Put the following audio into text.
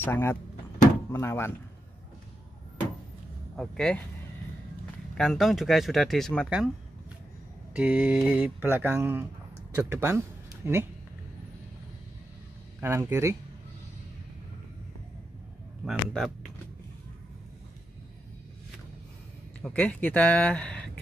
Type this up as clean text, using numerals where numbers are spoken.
Sangat menawan. Oke, kantong juga sudah disematkan di belakang jok depan ini, kanan kiri, mantap. Oke, kita.